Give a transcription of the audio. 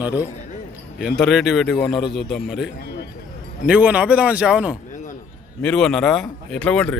ఎంత రేటు పెట్టి కొన్నారో చూద్దాం మరి. నీవు కొన్నావా పెద్ద మనిషి? అవును, మీరు కొన్నారా? ఎట్లా కొంటారు?